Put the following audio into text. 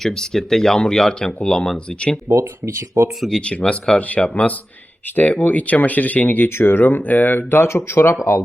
Bisiklette yağmur yağarken kullanmanız için. Bot, bir çift bot su geçirmez, kar şey yapmaz. İşte bu iç çamaşırı şeyini geçiyorum. Daha çok çorap aldım.